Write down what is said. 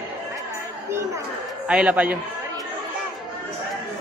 I love you.